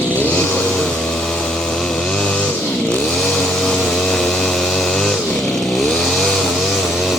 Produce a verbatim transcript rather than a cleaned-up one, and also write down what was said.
Ini mga idol.